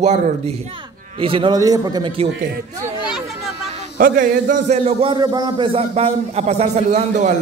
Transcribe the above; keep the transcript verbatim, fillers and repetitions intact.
Warriors, dije. Y si no lo dije, porque me equivoqué. Ok, entonces los Warriors van a, empezar, van a pasar saludando al